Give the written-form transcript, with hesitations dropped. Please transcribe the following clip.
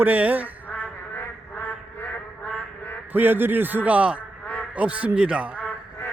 오래 보여드릴 수가 없습니다.